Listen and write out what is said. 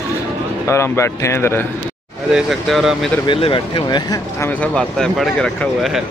और हम बैठे हैं इधर, देख सकते हैं। और हम इधर वेले बैठे हुए हैं, हमें सब आता है, पढ़ के रखा हुआ है।